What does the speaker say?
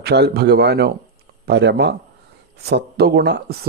സാക്ഷാൽ ഭഗവാനോ പരമ സത്വഗുണ.